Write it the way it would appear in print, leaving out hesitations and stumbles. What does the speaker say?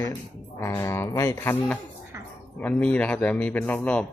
ไม่ทันนะ ค่ะ มันมีนะครับ แต่มีเป็นรอบๆ